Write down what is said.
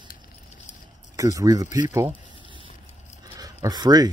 Because we the people are free.